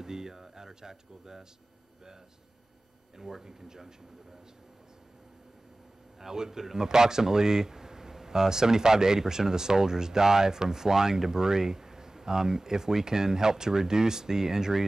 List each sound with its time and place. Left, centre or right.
0.0 s speech: centre
3.2 s a man's voice: centre
6.2 s speech: centre